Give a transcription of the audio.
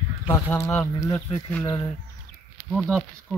Bakanlar, milletvekilleri burada psikolojik.